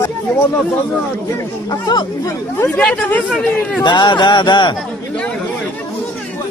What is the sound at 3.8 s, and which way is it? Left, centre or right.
Speech, left.